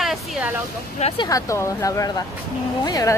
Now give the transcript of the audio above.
Agradecida, loco. Gracias a todos, la verdad. Muy agradecida.